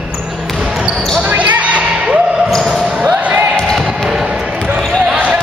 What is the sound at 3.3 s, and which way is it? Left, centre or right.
Basketball bounce, right.